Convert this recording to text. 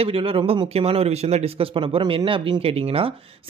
வீடியோவில் ரொம்ப முக்கியமான ஒரு விஷயம் தான் டிஸ்கஸ் பண்ண போகிறோம். என்ன அப்படின்னு கேட்டிங்கன்னா,